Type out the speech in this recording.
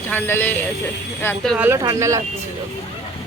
ঠান্ডা লেগে গেছে, রাতে ভালো ঠান্ডা লাগছিল।